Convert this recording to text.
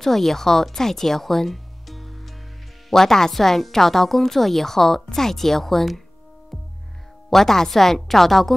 作以后再结婚。我打算找到工作以后再结婚。我打算找到工。